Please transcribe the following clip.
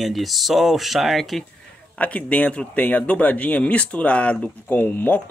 De sol, shark. Aqui dentro tem a dobradinha misturado com.